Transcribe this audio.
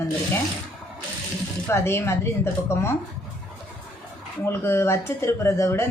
வந்திருக்கேன். இப்போ அதே மாதிரி இந்த பக்கமும் உங்களுக்கு வச்சு திருப்புறதை விட.